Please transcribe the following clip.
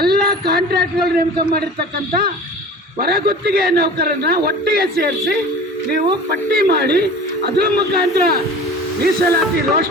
ಎಲ್ಲ ಕಾಂಟ್ರಾಕ್ಟ್ಗಳು ನೇಮಕ ಮಾಡಿರ್ತಕ್ಕಂಥ ಹೊರಗುತ್ತಿಗೆ ನೌಕರನ್ನ ಒಟ್ಟಿಗೆ ಸೇರಿಸಿ ನೀವು ಪಟ್ಟಿ ಮಾಡಿ, ಅದ್ರ ಮುಖಾಂತರ ಮೀಸಲಾತಿ.